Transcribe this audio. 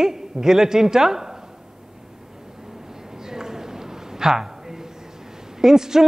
গিলোটিনটা, হ্যাঁ, ইনস্ট্রুমেন্ট।